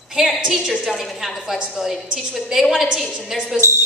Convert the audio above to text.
Teachers don't even have the flexibility to teach what they want to teach, and they're supposed to be